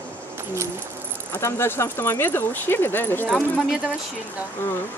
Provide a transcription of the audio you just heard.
А там дальше, там что, Мамедово ущелье, да, или что? Там Мамедова щель, да.